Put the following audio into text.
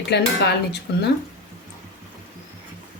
ఇట్లానే కాలనిచ్చుకుందాం.